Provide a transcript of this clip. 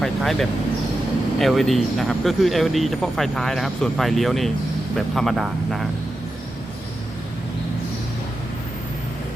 ไฟท้ายแบบ LED นะครับ ก็คือ LED เฉพาะไฟท้ายนะครับ ส่วนไฟเลี้ยวนี่แบบธรรมดานะฮะ